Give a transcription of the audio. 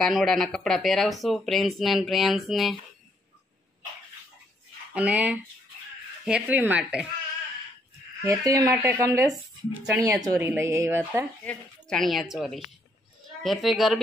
કાનુડાના કપડાં પહેરાવશું પ્રિન્સને ને પ્રિયાંશને. અને હેતવી માટે કમલેશ ચણિયા ચોરી લઈ આવ્યા હતા. ચણિયા ચોરી હેતવી ગરબી.